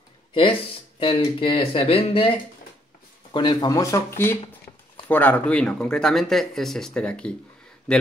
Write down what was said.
Es el que se vende con el famoso kit for Arduino. Concretamente es este de aquí, de